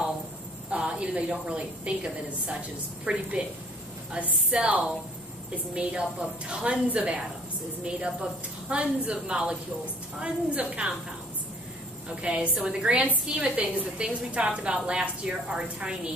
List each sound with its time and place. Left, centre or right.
0.8 s a woman's voice: right
3.1 s a woman's voice: right
4.5 s a woman's voice: right
12.2 s a woman's voice: right